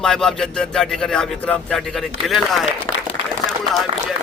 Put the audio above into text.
मायबाप जनतेने त्या ठिकाणी हा विक्रम त्या ठिकाणी केलेला आहे. त्याच्यामुळे हा विजय.